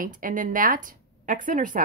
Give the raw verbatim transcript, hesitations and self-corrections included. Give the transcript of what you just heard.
And then that x-intercept.